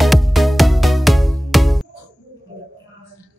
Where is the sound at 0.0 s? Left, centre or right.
Centre.